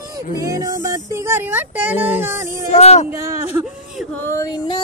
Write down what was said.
నేను భక్తి గొరి పట్టేను గాని ఓ విన్న.